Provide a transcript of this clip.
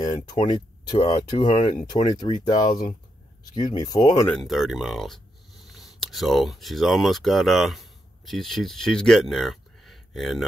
And 223,000, excuse me, 430 miles. So she's almost got, she's getting there. And